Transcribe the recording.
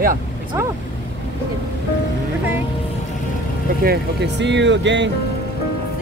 Yeah, it's me. Oh, okay. Perfect. Okay. See you again.